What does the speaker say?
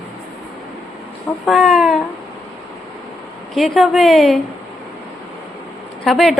ওপা, কে খাবে? খাবে?